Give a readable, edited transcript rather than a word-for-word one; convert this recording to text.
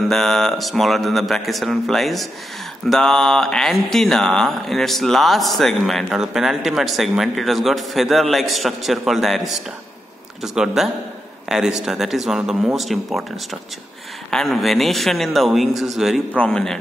The smaller than the Brachyceran flies. The antenna in its last segment or the penultimate segment, it has got feather-like structure called the arista. It has got the arista. That is one of the most important structure. And venation in the wings is very prominent.